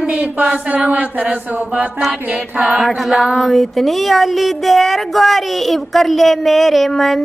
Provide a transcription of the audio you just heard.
Passer तेरे सो बाता के ठाट लाऊं। इतनी ओली देर गोरी इब कर ले मेरे मैं।